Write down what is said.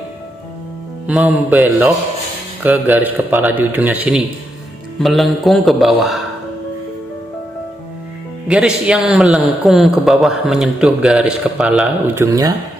Membelok ke garis kepala di ujungnya sini, melengkung ke bawah. Garis yang melengkung ke bawah menyentuh garis kepala ujungnya.